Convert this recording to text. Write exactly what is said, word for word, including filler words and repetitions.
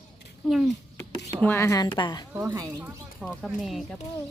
ยัง หัวอาหารป่า ขอให้พ่อกับแม่กับ